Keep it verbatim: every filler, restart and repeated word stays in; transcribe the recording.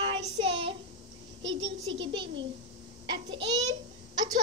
Said he thinks he can beat me. At the end, I told.